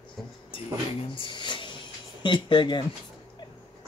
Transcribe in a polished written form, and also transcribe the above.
T. Higgins. T. Higgins.